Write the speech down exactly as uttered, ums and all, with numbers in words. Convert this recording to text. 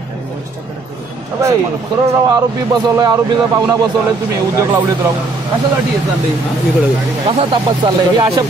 अबे, सरळ राव आरोपी बसवलाय, आरोपीचा पाहुणा बसवलाय, तुम्ही उद्योग लावलेत राव. कशासाठी हे चाललंय? कसा तपास चाललाय? हे अशा.